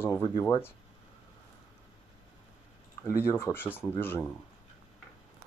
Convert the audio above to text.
Выбивать лидеров общественного движения.